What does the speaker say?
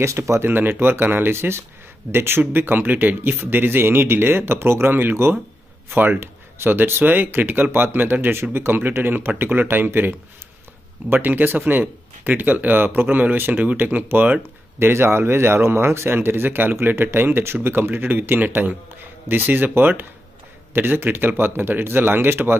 Path in the network analysis that should be completed. If there is any delay, the program will go fault. So that's why critical path method that should be completed in a particular time period. But in case of a critical program evaluation review technique part, there is always arrow marks and there is a calculated time that should be completed within a time. This is a part that is a critical path method. It is the longest path.